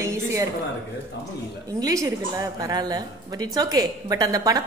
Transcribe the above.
ஈஸியாக இருக்கு. தமிழ் இல்லை. இங்கிலீஷ் இருக்குல்ல, பரவாயில்ல. But it's okay. But அந்த படம்.